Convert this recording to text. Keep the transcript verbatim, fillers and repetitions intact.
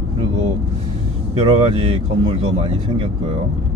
그리고 여러 가지 건물도 많이 생겼고요.